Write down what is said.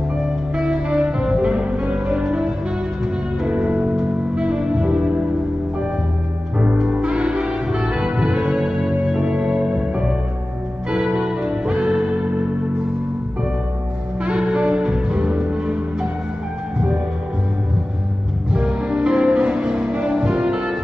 (no speech)